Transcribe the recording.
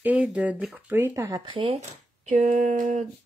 et de découper par après que